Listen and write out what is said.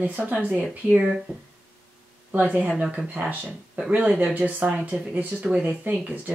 Sometimes they appear like they have no compassion, but really they're just scientific. It's just the way they think is different.